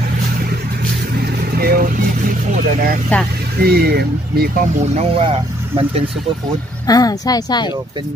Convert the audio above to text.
Kale ที่พี่พูดอะนะ จ้ะ ที่มีข้อมูลนะว่ามันเป็น superfood อ่าใช่ใช่ Kale เป็น